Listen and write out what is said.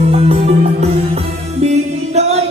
Biết đến.